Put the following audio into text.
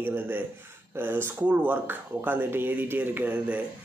படிக்கிறது, school work உட்காந்துட்டு எழுதிட்டே இருக்கிறது.